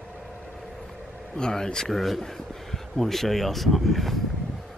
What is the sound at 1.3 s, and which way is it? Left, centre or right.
Speech, centre.